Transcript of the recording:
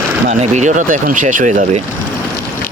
মানে ভিডিওটা তো এখন শেষ হয়ে যাবে।